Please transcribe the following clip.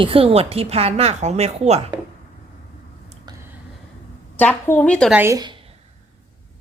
นี่คืองวดที่ผ่านมาของแม่ครัว จับคู่มีตัวใด